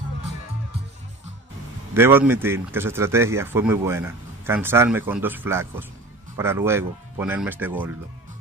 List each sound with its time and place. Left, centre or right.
2.0 s speech: centre